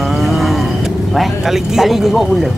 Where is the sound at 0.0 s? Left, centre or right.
Centre.